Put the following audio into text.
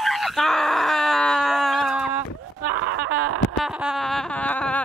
Ah! Ah!